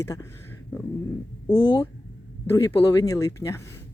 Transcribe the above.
У другій половині липня.